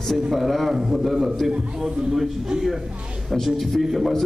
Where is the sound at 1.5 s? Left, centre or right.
Right.